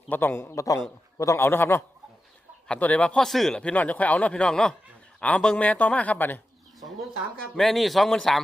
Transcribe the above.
บ่ต้องเอาเนาะครับเนาะ หันตัวใดว่าพ่อซื้อล่ะพี่น้องจะค่อยเอาเนาะพี่น้องเนาะเอาเบิ่งแม่ต่อมาครับบัดนี้ 23,000ครับ แม่นี่23,000